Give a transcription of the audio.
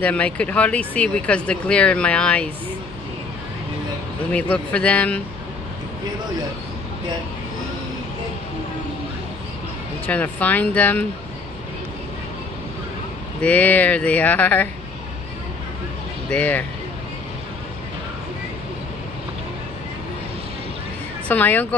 Them I could hardly see because the glare in my eyes. Let me look for them. I'm trying to find them. There they are. There. So my uncle